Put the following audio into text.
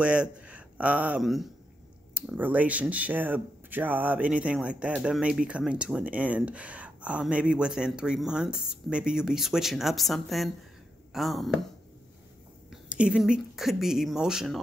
With relationship, job, anything like that, that may be coming to an end. Maybe within 3 months, maybe you'll be switching up something. Even could be emotional.